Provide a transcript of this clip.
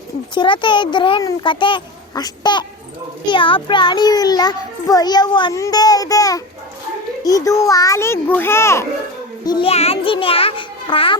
ಚಿರತೆ ಇದ್ರೆ ನನ್ನ ಕತೆ ಅಷ್ಟೇ. ಯಾವ ಪ್ರಾಣಿಯೂ ಇಲ್ಲ, ಭಯ ಒಂದೇ ಇದೆ. ಇದು ವಾಲಿ ಗುಹೆ. ಇಲ್ಲಿ ಆಂಜನೇಯ ರಾಮ.